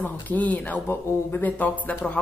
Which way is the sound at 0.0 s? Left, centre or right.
Left.